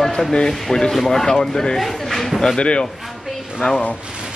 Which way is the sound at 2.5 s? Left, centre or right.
Left.